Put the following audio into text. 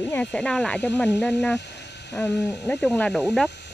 Nhà sẽ đo lại cho mình nên nói chung là đủ đất.